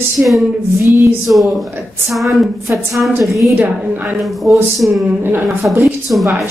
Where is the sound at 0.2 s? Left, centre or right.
Right.